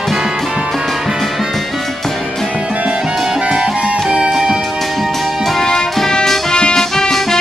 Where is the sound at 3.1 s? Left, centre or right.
Centre.